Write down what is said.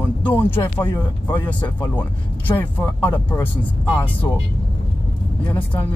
Don't drive for yourself alone. Drive for other persons also. You understand me?